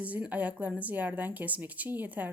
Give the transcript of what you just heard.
Sizin ayaklarınızı yerden kesmek için yeterli.